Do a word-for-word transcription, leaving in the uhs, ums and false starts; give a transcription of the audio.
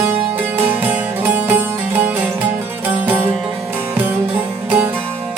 (no speech)